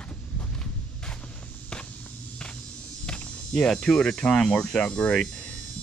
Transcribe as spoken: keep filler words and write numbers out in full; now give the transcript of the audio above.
Yeah, two at a time works out great.